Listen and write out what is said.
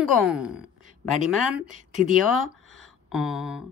성공! 마리맘 드디어.